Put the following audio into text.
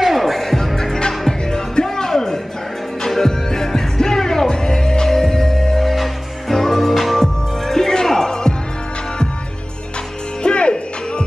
Turn. Here we go. Kick it out. Kick.